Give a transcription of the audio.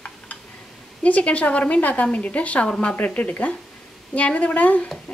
ഇനി ചിക്കൻ ഷവർമ ഉണ്ടാക്കാൻ വേണ്ടിയിട്ട് ഷവർമ ബ്രെഡ് എടുക്കുക. ഞാനിതിവിടെ